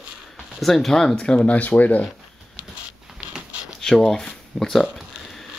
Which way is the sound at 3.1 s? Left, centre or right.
Centre.